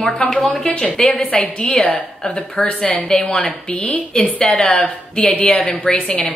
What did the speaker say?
More comfortable in the kitchen. They have this idea of the person they want to be instead of the idea of embracing and